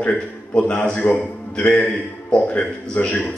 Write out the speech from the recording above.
Pokret pod nazivom Dveri, pokret za život.